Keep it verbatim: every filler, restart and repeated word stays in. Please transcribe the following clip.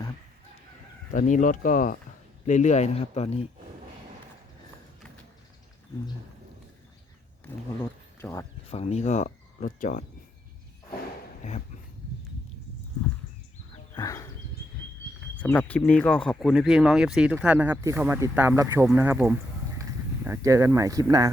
นะครับ ตอนนี้รถก็เรื่อยๆนะครับ ตอนนี้ อืม แล้วก็รถจอดฝั่งนี้ก็รถจอด นะครับ อ่ะ สำหรับคลิปนี้ก็ขอบคุณพี่น้อง เอฟ ซี ทุกท่านนะครับ ที่เข้ามาติดตามรับชมนะครับผม นะเจอกันใหม่คลิปหน้า